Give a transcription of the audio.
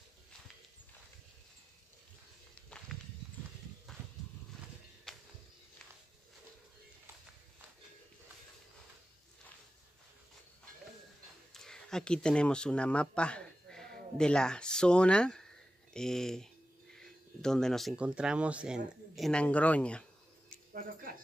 Aquí tenemos una mapa de la zona donde nos encontramos en Angrogna.